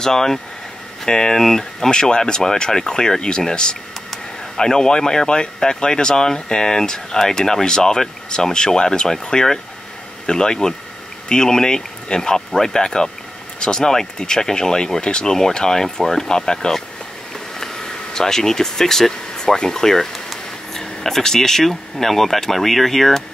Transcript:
On, and I'm gonna show what happens when I try to clear it using this. I know why my airbag light is on, and I did not resolve it, so I'm gonna show what happens when I clear it. The light will deilluminate and pop right back up. So it's not like the check engine light where it takes a little more time for it to pop back up. So I actually need to fix it before I can clear it. I fixed the issue. Now I'm going back to my reader here.